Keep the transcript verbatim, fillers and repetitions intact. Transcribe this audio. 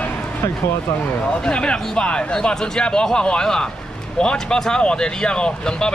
太夸张了。你若欲来牛肉的，牛肉剩车无我画画的嘛，我一包炒偌济你啊五，两包。